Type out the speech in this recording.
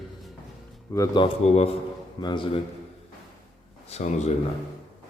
Və daxil olaq mənzilin sanuzelinə.